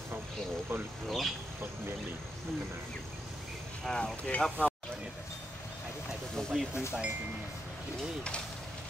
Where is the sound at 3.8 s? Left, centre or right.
Centre.